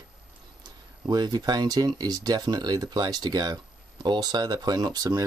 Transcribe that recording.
Worthy Painting is definitely the place to go. Also, they're putting up some